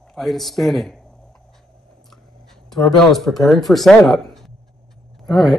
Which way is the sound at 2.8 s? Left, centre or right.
Centre.